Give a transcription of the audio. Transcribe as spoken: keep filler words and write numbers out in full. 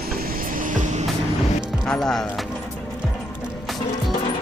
आला आला.